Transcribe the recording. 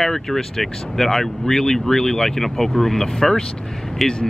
Characteristics that I really, really like in a poker room. The first is